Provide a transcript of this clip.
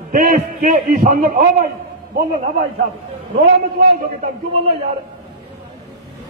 देश के इस आंदोलन, ओ भाई बोलो ना भाई साहब, रोला मचवाओ तो क्यों बोलो यार।